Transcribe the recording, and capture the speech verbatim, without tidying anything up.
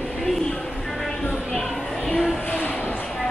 注意をお伺いの上、黄色い線にお近